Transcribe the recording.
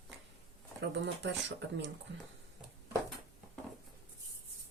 Робимо першу обмінку.